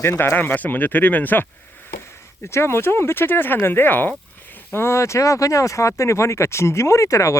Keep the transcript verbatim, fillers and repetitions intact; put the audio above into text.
된다라는 말씀 먼저 드리면서, 제가 모종은 며칠 전에 샀는데요. 어, 제가 그냥 사왔더니 보니까 진딧물이 있더라고요.